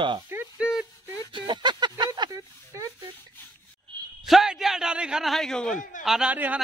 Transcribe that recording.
सै, এতিয়া আধা আধি খানা খাই গ'ল, আধা আধি খানা।